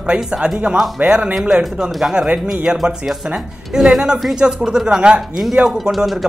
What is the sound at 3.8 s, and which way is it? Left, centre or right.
Speech, centre.